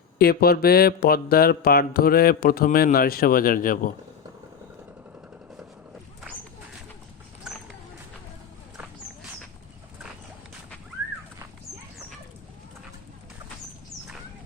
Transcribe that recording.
এ পর্বে পদ্মার পাড় ধরে প্রথমে নারিশা বাজার যাব।